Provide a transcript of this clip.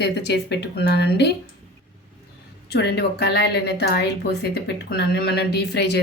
అయితే చేసి పెట్టుకున్నానండి. చూడండి, ఒక కళాయిలోనైతే ఆయిల్ పోసి అయితే పెట్టుకున్నాను. మనం డీప్ ఫ్రై.